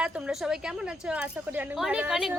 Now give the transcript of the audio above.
তোমরা সবাই কেমন আছো? আশা করি অনেক ভালো অনেক অনেক।